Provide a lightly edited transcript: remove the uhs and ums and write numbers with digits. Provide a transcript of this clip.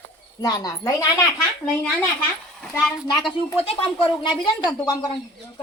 ના ના, લઈને આ નાખા, લઈને આ નાખા. તાર ના કશું પોતે કામ કરું, ના બીજાને ધંધો કામ કરવાનું.